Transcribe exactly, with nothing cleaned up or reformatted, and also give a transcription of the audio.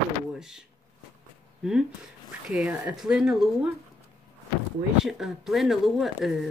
Luas. Hum? Porque é a plena lua, hoje, a plena lua. Uh,